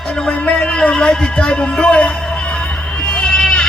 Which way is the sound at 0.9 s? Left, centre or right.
Centre.